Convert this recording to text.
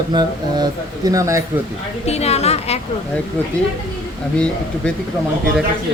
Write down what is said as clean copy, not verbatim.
আপনার 3 আনা 1 রতি। 3 আনা 1 রতি। 1 রতি। আমি একটু ব্যতিক্রম আংটি দেখাচ্ছি।